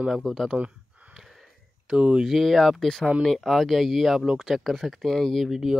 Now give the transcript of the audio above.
मैं आपको बताता हूँ। तो ये आपके सामने आ गया, ये आप लोग चेक कर सकते हैं ये वीडियो।